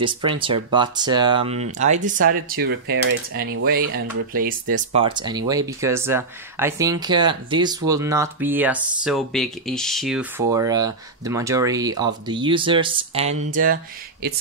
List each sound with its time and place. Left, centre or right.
0.0 s speech: centre